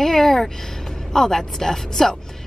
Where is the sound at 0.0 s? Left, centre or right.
Centre.